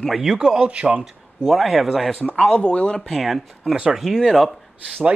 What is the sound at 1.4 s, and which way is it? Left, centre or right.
Speech, centre.